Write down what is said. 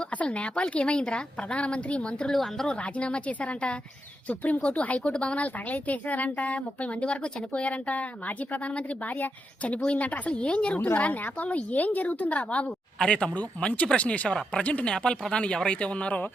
అసలు నేపాల్కి ఏమైందిరా? ప్రధానమంత్రి, మంత్రులు అందరూ రాజీనామా చేశారంట. Supreme court, high court భవనాలు తగలెట్టేశారంట. 30 మంది వరకు చనిపోయారంట. మాజీ ప్రధానమంత్రి భార్య చనిపోయిందంట. అసలు ఏం జరుగుతుందిరా నేపాల్లో? ఏం జరుగుతుందిరా బాబు? అరే తమ్ముడు, మంచి ప్రశ్న వేసేవరా. ప్రజెంట్ నేపాల్ ప్రధాని ఎవరైతే ఉన్నారో